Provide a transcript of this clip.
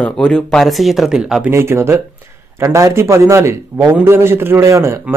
ഒരു പരസ്യചിത്രത്തിൽ അഭിനയിക്കുന്നത്. 2014 വൗണ്ട് എന്ന ചിത്രത്തിലൂടെയാണ്.